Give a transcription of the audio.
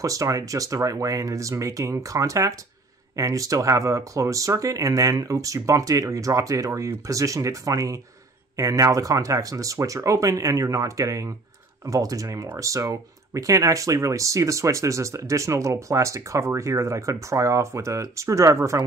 on it just the right way and it is making contact, and you still have a closed circuit, and then, oops, you bumped it or you dropped it or you positioned it funny, and now the contacts on the switch are open and you're not getting voltage anymore. So we can't actually really see the switch. There's this additional little plastic cover here that I could pry off with a screwdriver if I